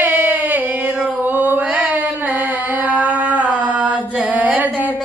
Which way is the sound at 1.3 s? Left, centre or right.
Right.